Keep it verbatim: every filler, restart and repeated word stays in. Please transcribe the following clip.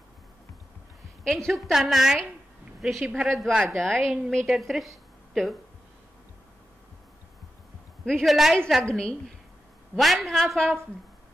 In Sukta nine, Rishi Bharadwaja in meter Tristup visualized Agni, one half of